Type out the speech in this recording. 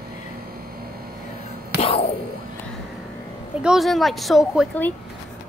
It goes in like so quickly.